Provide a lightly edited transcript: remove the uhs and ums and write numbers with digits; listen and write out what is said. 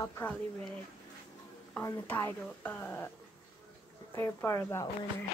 Probably read on the title, favorite part about winter.